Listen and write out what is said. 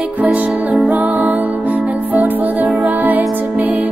They questioned the wrong and fought for the right to be.